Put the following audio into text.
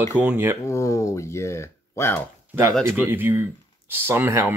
Alicorn, yep. Oh, yeah. Wow. That's good. If you somehow